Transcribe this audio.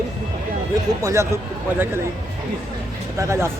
मी खूप मजा, खूप खूप मजा केली. आता काय जास्त.